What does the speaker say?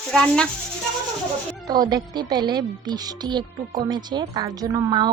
রান্না। তো দেখতে পেলে বৃষ্টি একটু কমেছে, তার জন্য মাও।